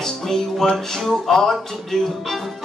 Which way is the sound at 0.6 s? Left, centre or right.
Centre.